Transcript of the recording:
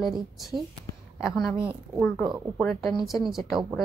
দিচ্ছি। এখন আমি উল্টো উপরেরটা নিচে, নিচেরটা উপরে।